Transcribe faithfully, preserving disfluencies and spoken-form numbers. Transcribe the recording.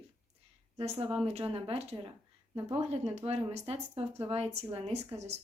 За словами Джона Берджера, на погляд на твори мистецтва впливає ціла низка.